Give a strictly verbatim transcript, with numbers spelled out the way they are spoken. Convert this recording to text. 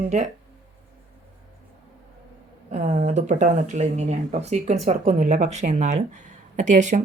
ഇതിന്റെ ദുപ്പട്ട വന്നിട്ടുള്ളത് ഇങ്ങനെയാണ് കേട്ടോ. സീക്വൻസ് വർക്കൊന്നുമില്ല, പക്ഷേ എന്നാലും അത്യാവശ്യം.